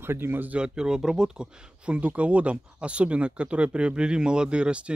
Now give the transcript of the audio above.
Необходимо сделать первую обработку фундуководам, особенно которые приобрели молодые растения.